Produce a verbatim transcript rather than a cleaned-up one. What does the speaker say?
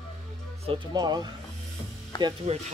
So tomorrow, they have to wear.